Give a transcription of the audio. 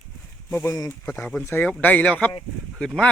มาเบิ่งภาษาเพิ่นใส่ครับได้แล้วครับขึ้นมา